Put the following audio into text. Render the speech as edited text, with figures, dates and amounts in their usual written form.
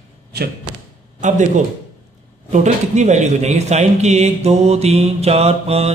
चलो अब देखो टोटल कितनी वैल्यूज हो जाएंगी साइन की, 1 2 3 4 5।